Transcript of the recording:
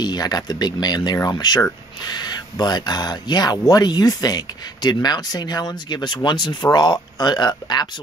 I got the big man there on my shirt. But yeah, what do you think? Did Mount St. Helens give us once and for all absolute